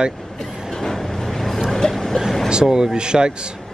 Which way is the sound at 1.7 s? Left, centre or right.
Centre.